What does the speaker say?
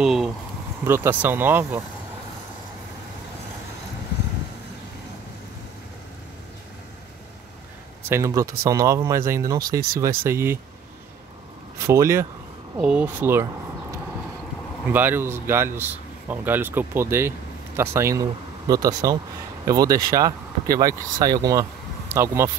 Brotação nova. Saindo brotação nova, mas ainda não sei se vai sair folha ou flor. Vários galhos, ó, galhos que eu podei, tá saindo brotação. Eu vou deixar porque vai que sai alguma.